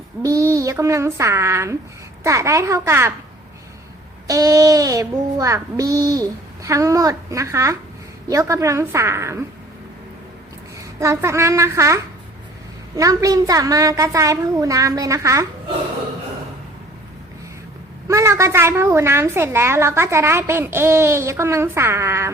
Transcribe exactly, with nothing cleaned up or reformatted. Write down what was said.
B ยกกำลังสามจะได้เท่ากับ A บวก B ทั้งหมดนะคะ ยกกำลังสาม หลังจากนั้นนะคะ น้องปริมจะมากระจายพหุนามเลยนะคะ เมื่อเรากระจายพหุนามเสร็จแล้วเราก็จะได้เป็น A ยกกำลังสาม